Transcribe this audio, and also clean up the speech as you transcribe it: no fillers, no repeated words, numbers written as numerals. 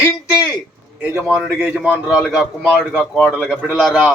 ఇంటి యజమానుడిగా, యజమానురాలుగా, కుమారుడిగా, కోడలుగా, బిడలారా.